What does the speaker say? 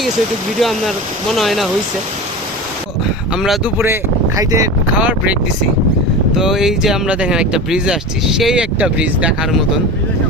গেছে, ওইটুকু ভিডিও আপনার মনে হয় না হয়েছে। আমরা দুপুরে খাওয়ার ব্রেক দিছি। তো এই যে আমরা দেখেন একটা ব্রিজে আসছি, সেই একটা ব্রিজ দেখার মতন।